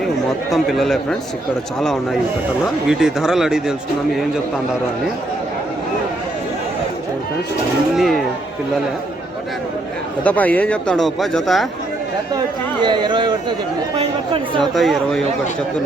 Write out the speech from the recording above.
మొత్తం పిల్లలే ఫ్రెండ్స్. ఇక్కడ చాలా ఉన్నాయి ఈ కట్టలో. వీటి ధరలు అడిగి తెలుసుకుందాం, ఏం చెప్తున్నారు అని. చూడండి ఫ్రెండ్స్, అన్ని పిల్లలే. పెద్దప్ప, ఏం చెప్తాడు అప్ప జత? జత 21 చెప్తున్నా.